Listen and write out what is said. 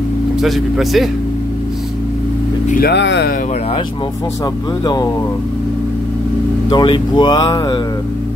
Comme ça, j'ai pu passer. Et puis là, voilà, je m'enfonce un peu dans les bois.